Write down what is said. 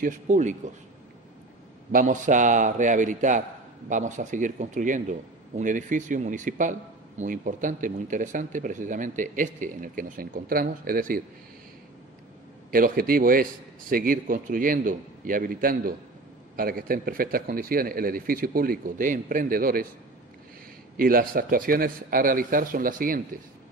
Públicos. Vamos a rehabilitar, vamos a seguir construyendo un edificio municipal muy importante, muy interesante, precisamente este en el que nos encontramos. Es decir, el objetivo es seguir construyendo y habilitando para que esté en perfectas condiciones el edificio público de emprendedores, y las actuaciones a realizar son las siguientes.